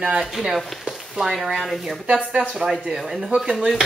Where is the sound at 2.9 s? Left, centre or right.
Centre.